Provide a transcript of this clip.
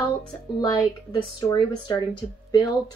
Felt like the story was starting to build